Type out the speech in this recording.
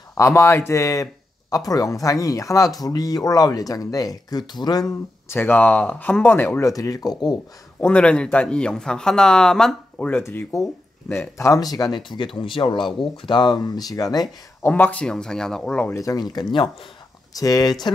아마 이제 앞으로 영상이 하나 둘이 올라올 예정인데 그 둘은 제가 한 번에 올려드릴 거고, 오늘은 일단 이 영상 하나만 올려드리고, 네, 다음 시간에 두 개 동시에 올라오고 그 다음 시간에 언박싱 영상이 하나 올라올 예정이니까요. 제 채널